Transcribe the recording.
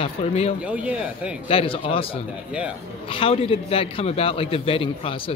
Meal. Oh yeah, thanks. That is awesome. That. Yeah. How did that come about, like the vetting process?